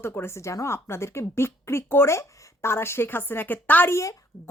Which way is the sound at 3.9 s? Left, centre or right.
Left.